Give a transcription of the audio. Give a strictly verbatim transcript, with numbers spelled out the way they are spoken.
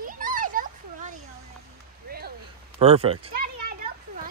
You know I know karate already. Really? Perfect. Daddy, I know karate.